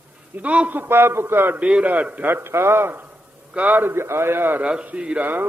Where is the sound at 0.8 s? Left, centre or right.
Right.